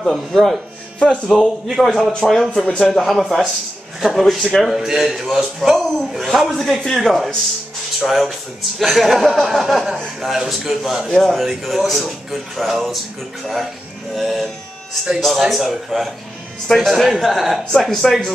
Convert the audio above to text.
Them. Right. First of all, you guys had a triumphant return to Hammerfest a couple of weeks ago. We did. It was How was the gig for you guys? Triumphant. No, it was good, man. It was really good. Awesome. Good crowd, good crack. Not Stage two. that type of crack. Stage two. Second stage.